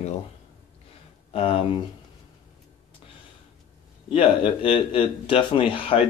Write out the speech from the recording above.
Yeah, it definitely hides.